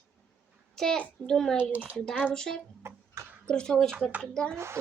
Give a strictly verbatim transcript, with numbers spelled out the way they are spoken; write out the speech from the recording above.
Це, думаю, сюди вже. Кросовочка туди.